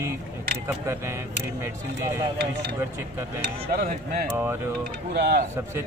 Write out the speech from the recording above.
Checkup कर रहे हैं, फ्री मेडिसिन दे रहे हैं, free sugar check कर रहे हैं और सबसे।